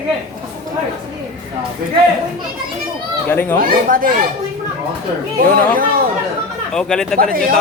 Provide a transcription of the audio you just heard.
Galing oh. Yun oh. Oh, galit na galit yung.